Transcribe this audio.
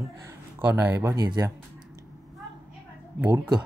Con này bác nhìn xem, 4 cửa.